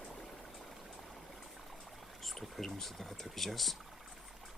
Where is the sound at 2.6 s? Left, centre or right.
Centre.